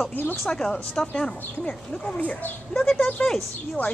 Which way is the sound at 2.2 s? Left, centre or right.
Left.